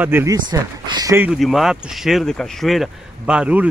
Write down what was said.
Uma delícia, cheiro de mato, cheiro de cachoeira, barulho.